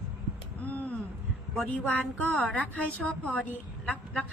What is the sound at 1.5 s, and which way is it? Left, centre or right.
A woman's voice, left.